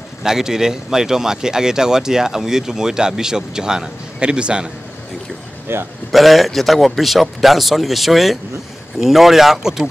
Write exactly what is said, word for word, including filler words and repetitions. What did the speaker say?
Na agĩtwĩre marĩtwa make agĩtagwo atĩa, amu ithuĩ tũmũĩ ta Bishop Johana. Karibu sana. Thank you. Yeah. Mbere njĩtagwo Bishop Danson Gĩcũhĩ, no rĩa.